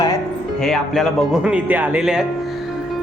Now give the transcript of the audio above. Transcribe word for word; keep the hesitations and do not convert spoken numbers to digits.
आहेत, हे आपल्याला बघून इथे आलेले आहेत.